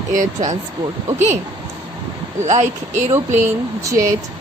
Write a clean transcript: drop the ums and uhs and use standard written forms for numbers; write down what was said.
Air transport. Okay, like aeroplane, jet,